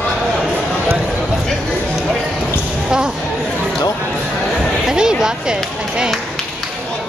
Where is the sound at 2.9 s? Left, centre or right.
Centre.